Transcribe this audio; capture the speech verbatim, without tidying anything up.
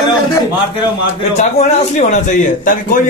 मारते रहो मारते रहो। चाकू है ना असली होना चाहिए ताकि कोई।